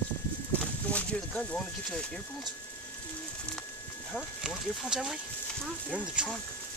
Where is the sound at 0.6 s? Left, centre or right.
Centre.